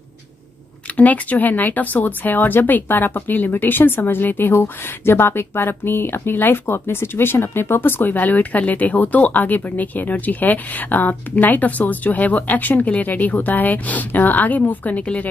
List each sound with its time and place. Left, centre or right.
0.9 s speech: left